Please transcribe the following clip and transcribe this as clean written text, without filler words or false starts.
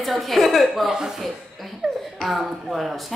It's okay. Well, okay. What else?